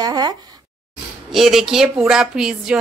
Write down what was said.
है। ये देखिए पूरा फ्रिज जो।